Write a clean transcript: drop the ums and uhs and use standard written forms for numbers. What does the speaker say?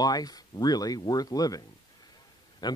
Life really worth living? And